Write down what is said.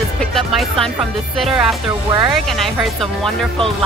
Just picked up my son from the sitter after work, and I heard some wonderful